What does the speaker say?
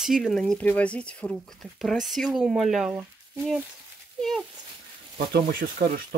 Усиленно не привозить фрукты. Просила, умоляла. Нет, нет. Потом еще скажут, что